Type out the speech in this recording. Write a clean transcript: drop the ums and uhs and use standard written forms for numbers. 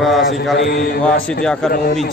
Kali wasit yang akan.